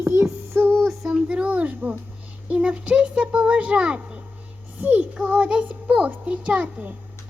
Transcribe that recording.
З Ісусом дружбу і навчися поважати всіх, кого дасть Бог зустрічати.